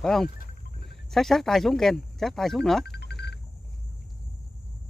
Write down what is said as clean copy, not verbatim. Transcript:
Phải không? Sát sát tay xuống Ken, sát tay xuống nữa.